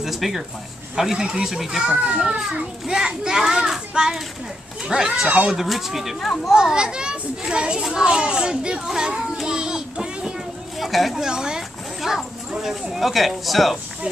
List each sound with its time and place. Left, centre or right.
0.0 s a child's voice: centre
1.9 s a child's voice: centre
5.3 s speech: right
5.6 s a child's voice: centre
10.8 s a woman's voice: centre
11.1 s a child's voice: centre